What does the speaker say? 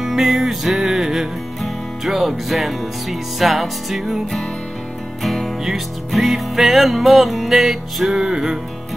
Music, drugs and the sweet sounds too. Used to be fan Mother Nature.